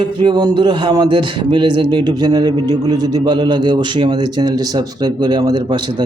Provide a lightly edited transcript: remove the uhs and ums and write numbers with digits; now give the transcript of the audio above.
প্রিয় বন্ধুরা, আমাদের ভিলেজ এগ্রো ইউটিউব চ্যানেলের ভিডিওগুলো যদি ভালো লাগে, অবশ্যই আমাদের চ্যানেলটি সাবস্ক্রাইব করে আমাদের পাশে থাকবেন।